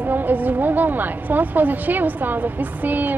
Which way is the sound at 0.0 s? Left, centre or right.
Right.